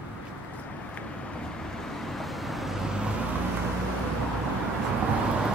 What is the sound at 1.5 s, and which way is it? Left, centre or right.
Vehicle, centre.